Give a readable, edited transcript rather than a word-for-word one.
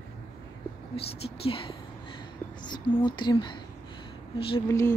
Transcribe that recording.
Кустики. Смотрим. Оживление.